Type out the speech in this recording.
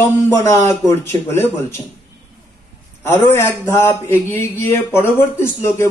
বিড়ম্বনা করছে বলে বলছেন। আরো এক ধাপ এগিয়ে গিয়ে পরবর্তী শ্লোকে।